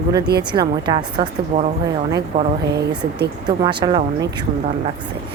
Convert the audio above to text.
দিয়েছিলাম ওইটা আস্তে আস্তে বড় হয়ে অনেক বড় হয়ে গেছে, দেখতেও মাশাআল্লাহ অনেক সুন্দর লাগছে।